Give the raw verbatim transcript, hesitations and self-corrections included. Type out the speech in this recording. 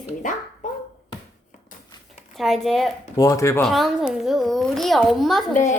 입니다. 자, 이제 와, 대박. 다음 선수 우리 엄마 선수. 네.